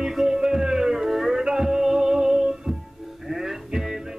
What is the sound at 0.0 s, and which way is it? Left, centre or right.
Music, centre.